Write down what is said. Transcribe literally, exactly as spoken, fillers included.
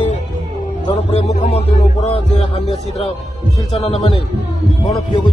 জনপ্রিয় মুখ্যমন্ত্রীর উপর যে হামিয়া চিত্র শিলচানা মানে মনো।